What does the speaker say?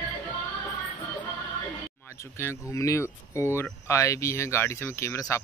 आ चुके हैं घूमने और आए भी हैं गाड़ी से। मैं कैमरा साफ।